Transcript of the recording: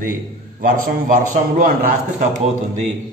వర్షం వర్షములు అని రాస్తే తప్పు అవుతుంది.